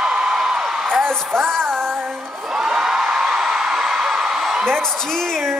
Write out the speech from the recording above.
S5! Next year!